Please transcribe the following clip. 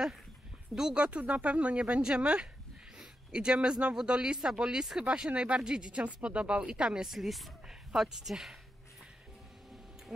Długo tu na pewno nie będziemy. Idziemy znowu do lisa, bo lis chyba się najbardziej dzieciom spodobał. I tam jest lis. Chodźcie.